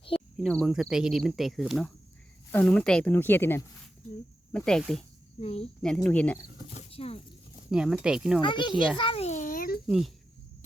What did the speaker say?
พี่น้องเบิ่งสเตย์เฮดิมันแตกคืบเนาะเออหนูมันแตกตัวหนูเคลียร์ที่นั่นมันแตกติ ไหน เนี่ยที่หนูเห็นน่ะ ใช่ เนี่ยมันแตกพี่น้องแล้วก็เคลียร์ เห็น นี่